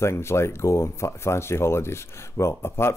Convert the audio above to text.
Things like go on fancy holidays. Well, apart